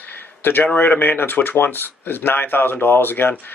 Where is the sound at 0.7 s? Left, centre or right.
Left.